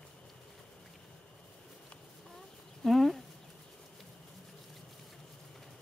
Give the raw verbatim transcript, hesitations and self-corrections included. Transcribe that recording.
Ừ.